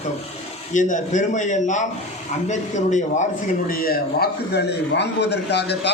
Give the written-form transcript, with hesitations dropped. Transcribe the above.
இந்த பெருமையெல்லாம் அம்பேத்கருடைய வாரிசுகளுடைய வாக்குகளை வாங்குவதற்காகத்தான்.